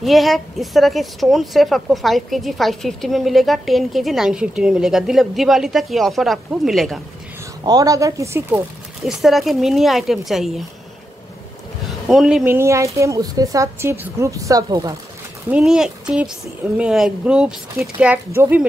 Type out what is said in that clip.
ये है इस तरह के स्टोन सिर्फ आपको 5 kg 550 में मिलेगा, 10 kg 950 में मिलेगा। दिवाली तक ये ऑफर आपको मिलेगा। और अगर किसी को इस तरह के मिनी आइटम चाहिए, only mini item, उसके साथ चिप्स ग्रुप सब होगा, mini chips, groups, KitKat जो भी।